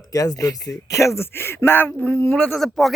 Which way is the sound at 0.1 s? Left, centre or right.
Left.